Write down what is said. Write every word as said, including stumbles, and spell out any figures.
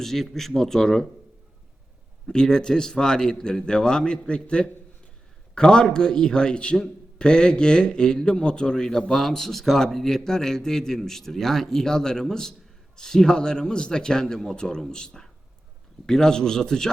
yetmiş motoru ile test faaliyetleri devam etmekte. Kargı İHA için P G elli motoruyla bağımsız kabiliyetler elde edilmiştir. Yani İHA'larımız, SİHA'larımız da kendi motorumuzda. Biraz uzatacağım.